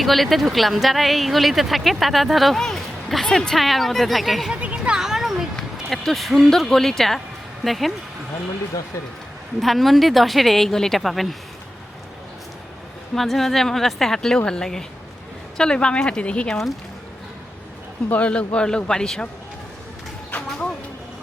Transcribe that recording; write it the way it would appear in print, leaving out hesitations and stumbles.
গলিতে ঢুকলাম। যারা এই গলিতে থাকে তারা ধরো গাছের ছায়ার মধ্যে থাকে। সাথে কিন্তু আমারও মিল। এত সুন্দর গলিটা দেখেন। ধানমন্ডি 10-এর। ধানমন্ডি 10-এর এই গলিটা পাবেন। মাঝে মাঝে আমার রাস্তায় হাঁটলেও ভালো লাগে। চলো এই বামে হাঁটি দেখি কেমন। বড়লোক বড়লোক বাড়ি সব। আমাকেও।